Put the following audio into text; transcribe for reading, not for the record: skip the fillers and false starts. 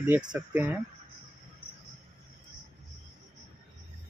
देख सकते हैं।